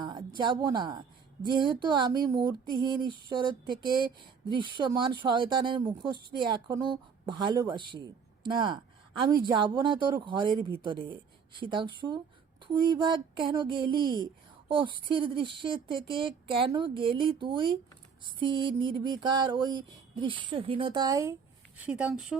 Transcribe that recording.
যাব না, যেহেতু আমি মূর্তিহীন ঈশ্বরের থেকে দৃশ্যমান শয়তানের মুখশ্রী এখনো ভালোবাসি। না, আমি যাব না তোর ঘরের ভিতরে। শীতাংশু, তুই বা কেন গেলি? অস্থির দৃশ্যের থেকে কেন গেলি তুই স্থির নির্বিকার ওই দৃশ্যহীনতায়? শীতাংশু।